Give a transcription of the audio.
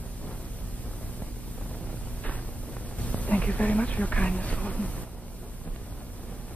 Thank you very much for your kindness, Warden.